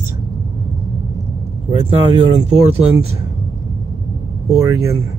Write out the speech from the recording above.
Right now we are in Portland, Oregon.